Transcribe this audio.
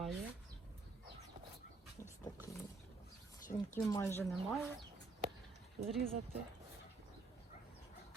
Ось такий. Черенків майже немає зрізати.